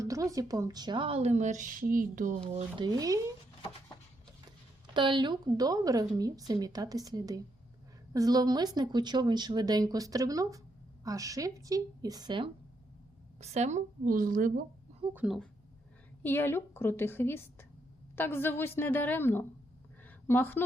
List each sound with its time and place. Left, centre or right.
0.0 s a woman's voice: centre
2.8 s speech: centre
4.9 s speech: right
13.4 s a woman's voice: right
15.1 s speech: centre
16.2 s a woman's voice: centre
20.1 s a sound: centre